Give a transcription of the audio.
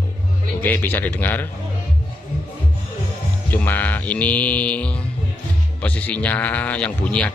Oke, bisa didengar. Cuma ini posisinya yang bunyi.